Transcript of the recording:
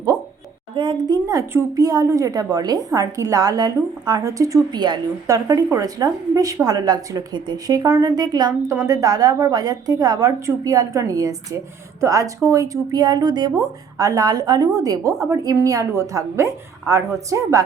আগে একদিন না চুপি আলু যেটা বলে আর কি, লাল আলু আর হচ্ছে চুপি আলু তরকারি করেছিলাম, বেশ ভালো লাগছিল খেতে। সেই কারণে দেখলাম তোমাদের দাদা আবার বাজার থেকে আবার চুপি আলুটা নিয়ে এসছে। তো আজকেও ওই চুপি আলু দেবো আর লাল আলুও দেবো, আবার এমনি আলুও থাকবে। আর হচ্ছে।